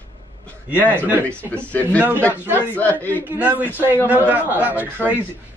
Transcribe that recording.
Yeah, that's a really specific. No, that's really no, it's no, that's crazy.